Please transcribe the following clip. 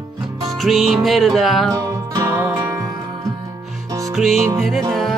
Scream it out, boy. Scream it out.